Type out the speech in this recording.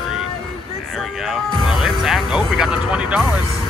There we go. Well, it's act. Oh, we got the $20.